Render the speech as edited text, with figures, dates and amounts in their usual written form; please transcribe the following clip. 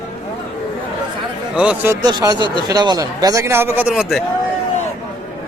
ও 14, 14.5, সেটা বলেন। বেচা কিনা হবে কতর মধ্যে?